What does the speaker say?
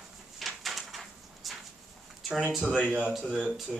Turning to